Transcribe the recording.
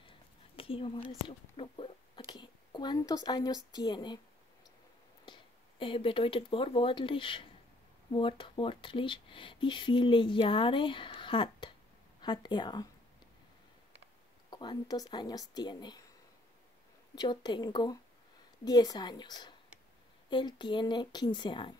Aquí vamos a ver si lo puedo. Aquí. ¿Cuántos años tiene? Bedeutet wortwörtlich, wie viele Jahre hat er? ¿Cuántos años tiene? Yo tengo 10 años. Él tiene 15 años.